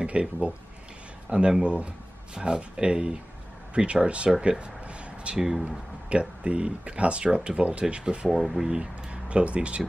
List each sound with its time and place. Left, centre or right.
0.0 s speech: right
1.6 s speech: right
5.4 s speech: centre
5.7 s speech: right
8.3 s speech: centre
8.6 s speech: centre